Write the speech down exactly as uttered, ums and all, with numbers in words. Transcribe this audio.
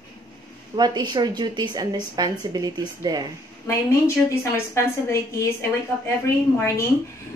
What is your duties and responsibilities there? My main duties and responsibilities, I wake up every morning.